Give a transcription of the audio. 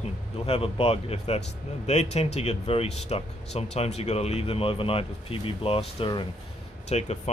You'll have a bug if that's, they tend to get very stuck. Sometimes you got to leave them overnight with PB Blaster and take a